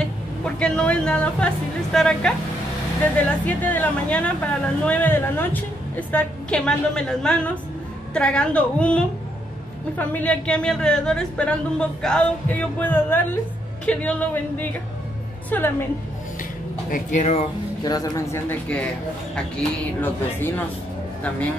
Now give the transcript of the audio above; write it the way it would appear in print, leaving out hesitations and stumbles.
Porque no es nada fácil estar acá desde las 7 de la mañana para las 9 de la noche, estar quemándome las manos, tragando humo, mi familia aquí a mi alrededor esperando un bocado que yo pueda darles. Que Dios lo bendiga, solamente. Quiero hacer mención de que aquí los vecinos también.